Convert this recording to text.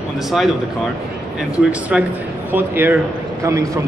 On the side of the car and to extract hot air coming from